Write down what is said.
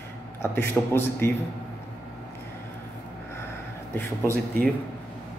Atestou positivo. Atestou positivo.